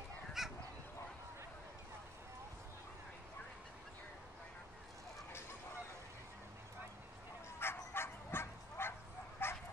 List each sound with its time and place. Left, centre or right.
0.4 s goose: centre
7.6 s bow-wow: left